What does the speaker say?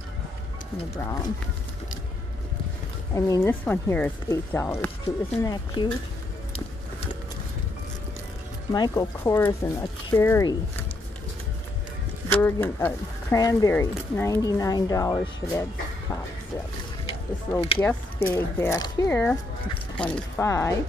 And the brown. I mean, this one here is $8 too. Isn't that cute? Michael Kors and a cherry. Bergen, cranberry, $99 for that top set. This little Guess bag back here is $25.